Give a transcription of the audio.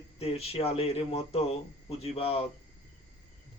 শিয়ালের মতো পুঁজিবাদ।